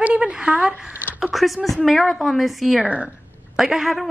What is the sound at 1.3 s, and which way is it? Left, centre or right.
A woman's voice, centre.